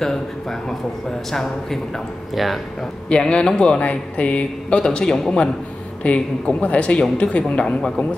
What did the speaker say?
Cơ và hồi phục sau khi vận động. Dạ. Rồi. Dạng nóng vừa này thì đối tượng sử dụng của mình thì cũng có thể sử dụng trước khi vận động và cũng có.